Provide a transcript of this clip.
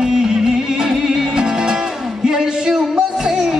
यीशु मसीह।